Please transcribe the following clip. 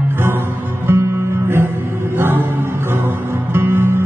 Long gone.